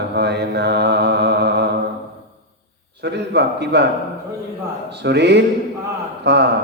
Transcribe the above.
হয় না। শরীর পাক কি পাক? শরীর পাক।